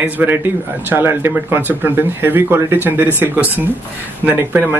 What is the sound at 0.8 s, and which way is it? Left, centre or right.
Speech, right.